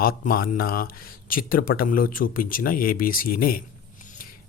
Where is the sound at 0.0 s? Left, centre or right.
Left.